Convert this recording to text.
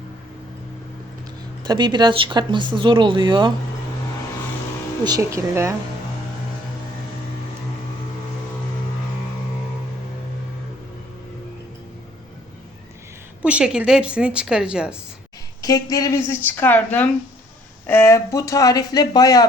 Tabii biraz çıkartması zor oluyor. Bu şekilde. Bu şekilde hepsini çıkaracağız. Keklerimizi çıkardım. Bu tarifle bayağı